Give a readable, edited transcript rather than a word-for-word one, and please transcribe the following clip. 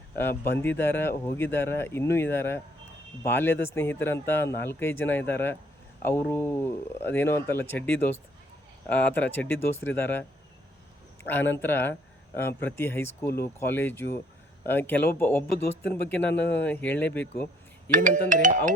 ಬಂದಿದ್ದಾರೆ, ಹೋಗಿದ್ದಾರೆ, ಇನ್ನೂ ಇದ್ದಾರೆ. ಬಾಲ್ಯದ ಸ್ನೇಹಿತರಂತ ನಾಲ್ಕೈದು ಜನ ಇದ್ದಾರೆ. ಅವರು ಅದೇನೋ ಅಂತಲ್ಲ, ಚಡ್ಡಿ ದೋಸ್ತ್, ಆ ಥರ ಚಡ್ಡಿ ದೋಸ್ತರಿದ್ದಾರೆ. ಆನಂತರ ಪ್ರತಿ high school, college, ಒಬ್ಬ ದೋಸ್ತನ ಬಗ್ಗೆ ನಾನು ಹೇಳಲೇಬೇಕು. ಏನಂತಂದರೆ.